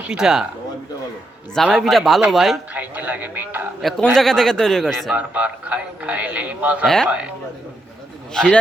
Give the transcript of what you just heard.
পিঠা, জামাই পিঠা ভালো ভাই। খাইতে লাগে মিঠা। এ কোন জায়গা থেকে তৈরি করছেন? বারবার খাই, খাইলেই মজা হ্যাঁ? পায়।